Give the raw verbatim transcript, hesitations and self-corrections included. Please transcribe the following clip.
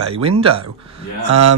bay window. Yeah. Um,